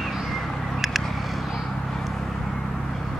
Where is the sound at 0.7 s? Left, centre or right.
Centre.